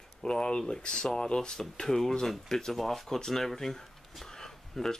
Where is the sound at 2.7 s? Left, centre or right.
Centre.